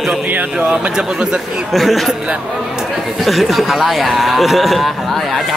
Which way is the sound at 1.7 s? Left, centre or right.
Centre.